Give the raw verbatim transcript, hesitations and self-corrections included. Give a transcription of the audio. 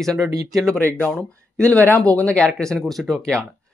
സീസണിന്റെ detailed break ഡൗണും ഇതിൽ വരാൻ പോകുന്ന ക്യാരക്ടേഴ്സിനെ കുറിച്ചിട്ടൊക്കെയാണ്.